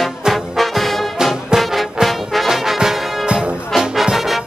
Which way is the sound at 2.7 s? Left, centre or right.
Centre.